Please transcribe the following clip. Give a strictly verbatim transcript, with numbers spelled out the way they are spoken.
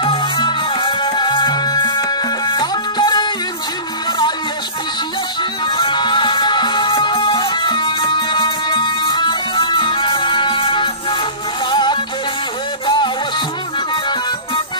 Doctor, engineer, I S, P C S के इहे बा वसूल।